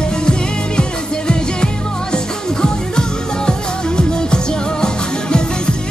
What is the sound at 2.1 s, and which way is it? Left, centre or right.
Music, centre.